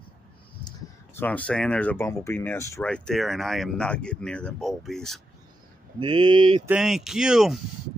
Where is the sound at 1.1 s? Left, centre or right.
Centre.